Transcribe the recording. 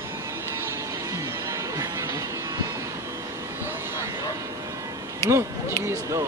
Ну, Денис, давай.